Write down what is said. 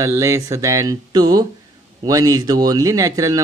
Less than 2. 1 is the only natural.